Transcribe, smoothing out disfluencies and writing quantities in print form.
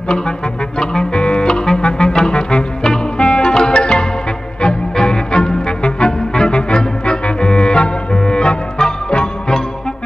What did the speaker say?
(no speech)